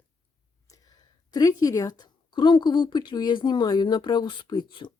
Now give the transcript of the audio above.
Третій ряд. Кромкову петлю я знімаю на праву спицю.